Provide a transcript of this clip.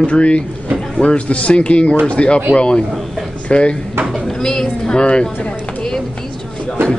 Boundary, where's the sinking, where's the upwelling? Okay? All right. So